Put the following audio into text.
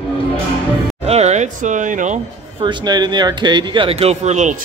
All right, so, you know, first night in the arcade, you gotta go for a little